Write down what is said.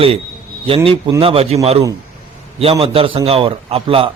यांनी पुन्हा बाजी मारून या मतदारसंघावर आपला.